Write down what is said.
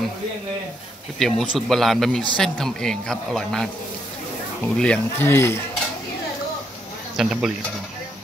ก๋วยเตี๋ยวหมูสูตรโบราณบะหมี่เส้นทำเองครับ อร่อยมาก หมูเลียงที่ จันทบุรีครับผม